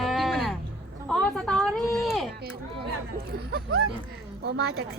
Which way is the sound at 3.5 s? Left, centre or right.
Right.